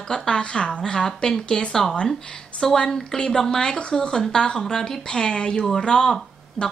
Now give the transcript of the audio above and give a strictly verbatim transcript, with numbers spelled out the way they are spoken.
ก็ตาขาวนะคะ เป็นเกสร ส่วนกลีบดอกไม้ก็คือขนตาของเราที่แผ่อยู่รอบดอก